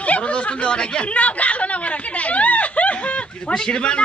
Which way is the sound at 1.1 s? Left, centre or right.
Left.